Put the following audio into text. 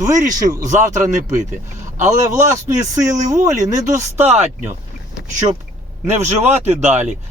Вирішив завтра не пити. Але власної сили волі недостатньо, щоб не вживати далі.